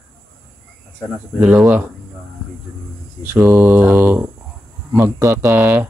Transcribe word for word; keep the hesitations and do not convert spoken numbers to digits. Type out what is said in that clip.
At sana Dalawa. Ninyo ang video ni Sisi. So magkaka.